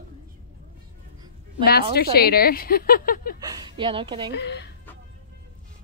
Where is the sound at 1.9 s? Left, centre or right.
Left.